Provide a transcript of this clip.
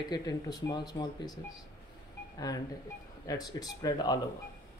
Break it into small, small pieces and it's spread all over.